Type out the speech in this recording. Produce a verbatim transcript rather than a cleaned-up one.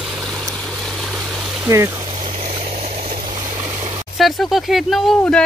ये देखो सरसों का खेत ना वो उधर।